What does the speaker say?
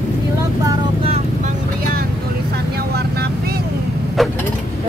Cilok Barokah Mang Rian, tulisannya warna pink.